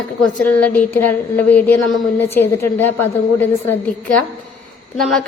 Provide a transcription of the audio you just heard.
കുറിച്ചുള്ള ഡീറ്റെയിൽ ആയിട്ടുള്ള വീഡിയോ നമ്മൾ മുന്നേ ചെയ്തിട്ടുണ്ട്. അപ്പോൾ അതും കൂടി ഒന്ന് ശ്രദ്ധിക്കുക. നമ്മൾ.